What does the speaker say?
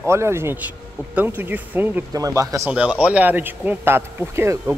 Olha, gente, o tanto de fundo que tem uma embarcação dela. Olha a área de contato. Por que eu